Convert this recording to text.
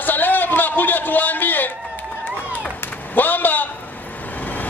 Sasa leo tunakuja tuwaambie kwamba.